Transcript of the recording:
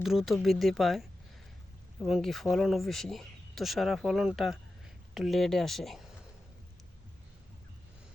দ্রুত বৃদ্ধি পায় এবং কি ফলনও বেশি। তো সারা ফলনটা একটু লেটে আসে।